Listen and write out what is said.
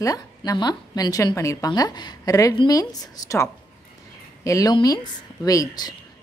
நம்ம மென்ஷன் பண்ணியிருப்பாங்க. Red means stop, yellow means wait.